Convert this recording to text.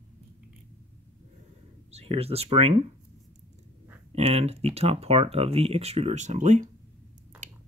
So here's the spring and the top part of the extruder assembly.